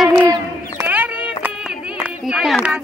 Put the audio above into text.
तेरी दीदी।